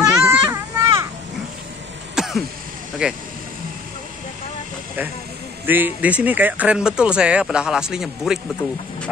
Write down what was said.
Oke. Di sini kayak keren betul saya ya, padahal aslinya burik betul.